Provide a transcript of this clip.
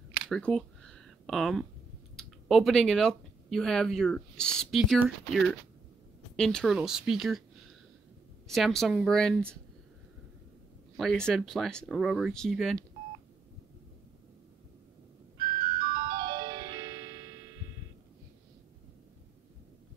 It's pretty cool. Opening it up, you have your speaker, your internal speaker. Samsung brand. Like I said, plastic rubber keypad.